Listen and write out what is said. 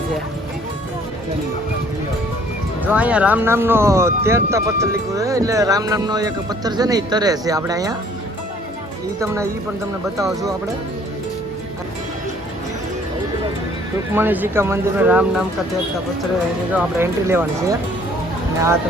છે. જો અહીંયા રામ નામનો તૈરતા પથ્થર લખ્યું છે, એટલે રામ નામનો એક પથ્થર છે ને એ તરે છે. આપણે અહીંયા એ પણ તમને બતાવું છું. આપણે रुक्मणी जी का मंदिर में રામ નામ કા તૈરતા પથ્થર है. જો આપણે એન્ટ્રી લેવાની છે અને આ.